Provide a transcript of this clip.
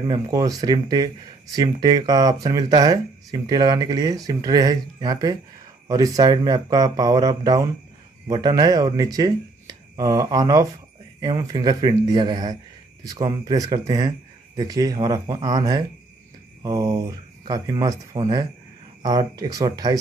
में हमको SIM tray का ऑप्शन मिलता है, सिम ट्रे लगाने के लिए सिम ट्रे है यहाँ पे। और इस साइड में आपका power up down button है और नीचे ऑन ऑफ एवं फिंगरप्रिंट दिया गया है। इसको हम प्रेस करते हैं, देखिए हमारा फ़ोन ऑन है और काफ़ी मस्त फ़ोन है। 8/128।